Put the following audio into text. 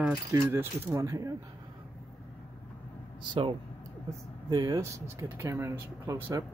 To do this with one hand. So with this, let's get the camera in close up.